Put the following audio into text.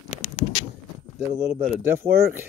Did a little bit of diff work.